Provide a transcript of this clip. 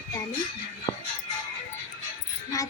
తాను. మా.